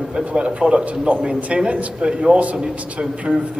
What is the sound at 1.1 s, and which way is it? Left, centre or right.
Speech, right.